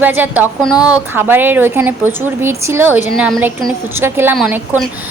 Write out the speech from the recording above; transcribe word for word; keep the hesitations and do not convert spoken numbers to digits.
বাজার, তখনও খাবারের ওইখানে প্রচুর ভিড় ছিল, ওই জন্য আমরা একটুখানি ফুচকা খেলাম অনেকক্ষণ।